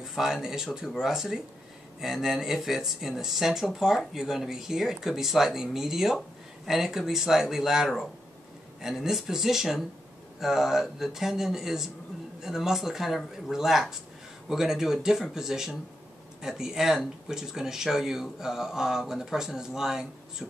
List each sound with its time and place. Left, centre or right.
0.0 s speech: centre